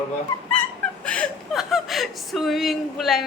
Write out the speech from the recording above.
Swimming pool.